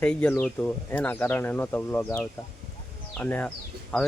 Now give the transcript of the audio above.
થઈ ગયેલું હતું, એના કારણે નહોતો વ્લોગ આવતા. અને હવે.